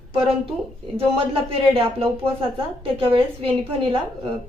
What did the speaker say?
परंतु जो मधला पिरियड आहे आपला उपवासाचा, त्याच्या वेळेस वेणीफणीला.